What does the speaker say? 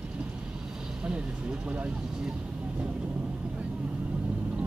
它那是属于国家一级。